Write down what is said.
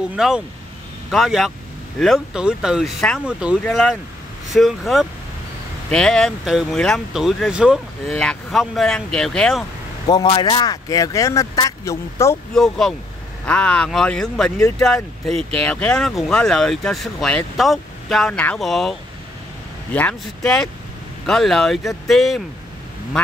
Buồn nôn, co giật, lớn tuổi từ 60 tuổi trở lên, xương khớp, trẻ em từ 15 tuổi trở xuống là không nên ăn kẹo kéo. Còn ngoài ra kẹo kéo nó tác dụng tốt vô cùng. Ngoài những bệnh như trên thì kẹo kéo nó cũng có lợi cho sức khỏe tốt cho não bộ, giảm stress, có lợi cho tim.